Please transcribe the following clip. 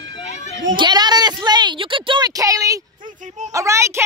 Get out of this lane. You can do it, Kaylee. All right,